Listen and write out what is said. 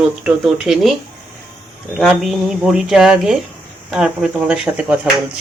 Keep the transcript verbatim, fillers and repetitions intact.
রোদ টোদ ওঠেনি, নাবিয়ে নিই বড়িটা আগে, তারপরে তোমাদের সাথে কথা বলছি।